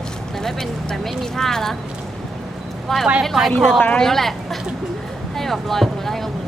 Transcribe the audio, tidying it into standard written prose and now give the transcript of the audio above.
แต่ไม่เป็นแต่ไม่มีท่านะ ว่ายแบบให้ลอยคอแล้วแหละ ให้แบบลอยตัวได้ก็บุญ